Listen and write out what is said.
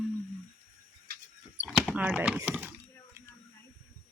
Hard ice.